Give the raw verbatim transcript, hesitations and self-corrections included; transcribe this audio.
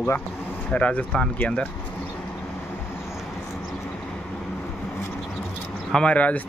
होगा राजस्थान के अंदर। हमारे राजस्थान।